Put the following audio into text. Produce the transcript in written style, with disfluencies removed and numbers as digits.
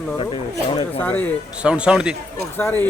ఒకసారి sound sound ఒకసారి.